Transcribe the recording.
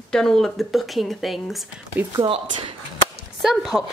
Done all of the booking things. We've got some